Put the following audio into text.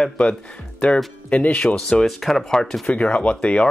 But they're initials, so it's kind of hard to figure out what they are.